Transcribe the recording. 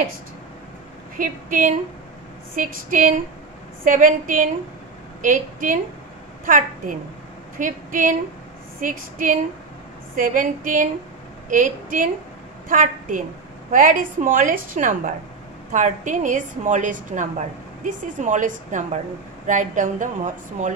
Next, 15, 16, 17, 18, 13. 15, 16, 17, 18, 13. Where is smallest number? 13 is smallest number. This is smallest number. Write down the smallest.